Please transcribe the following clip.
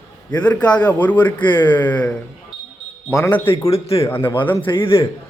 எதற்காக ஒருவருக்கு மரணத்தை கொடுத்து அந்த வதம் செய்து